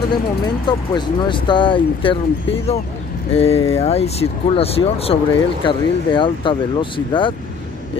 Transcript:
De momento pues no está interrumpido, hay circulación sobre el carril de alta velocidad.